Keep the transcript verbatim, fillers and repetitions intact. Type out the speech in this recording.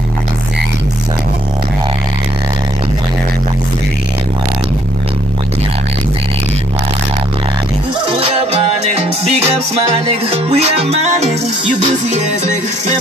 I can sing so bad. I wonder if I can say the N word. What can I really say the N word? What up, my nigga? Big ups, my nigga. We are my nigga. You pussy ass nigga.